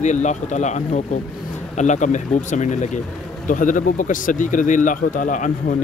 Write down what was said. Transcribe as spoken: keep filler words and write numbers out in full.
अल्लाह ताला अन्हु को अल्लाह का महबूब समझने लगे। तो हज़रत अबू बकर सिद्दीक़ रज़ी अल्लाह ताला अन्हु ने।